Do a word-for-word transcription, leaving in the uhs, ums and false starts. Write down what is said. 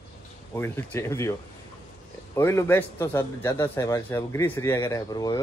Oil चेप दियो। Oil best तो ज़्यादा से हमारे से अब ग्रीस रिया करे, पर वो।